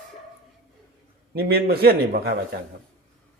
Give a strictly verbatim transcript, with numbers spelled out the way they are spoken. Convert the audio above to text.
นิมิตเมื่อคืนนี่บ่ครับอาจารย์ครับ